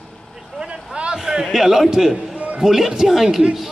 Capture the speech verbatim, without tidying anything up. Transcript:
Ich wohne in Pasing. Ja, Leute, wo lebt ihr eigentlich?